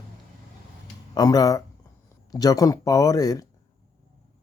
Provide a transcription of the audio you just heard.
আমরা যখন পাওয়ারের